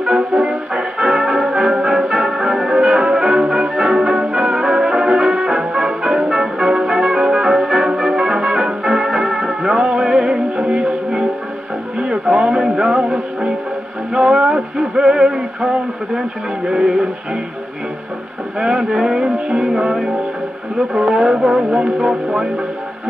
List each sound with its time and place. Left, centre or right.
0.0 s music: right
10.6 s music: right
12.0 s a sound: right
14.1 s music: right
14.5 s male singing: centre
16.6 s speech: centre
18.6 s music: right
20.9 s speech: centre
21.6 s music: right